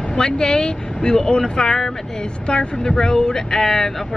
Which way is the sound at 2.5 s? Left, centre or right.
Left.